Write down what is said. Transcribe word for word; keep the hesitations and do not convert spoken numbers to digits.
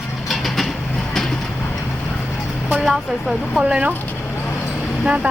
คนเราสวยๆทุกคนเลยเนาะ หน้าตา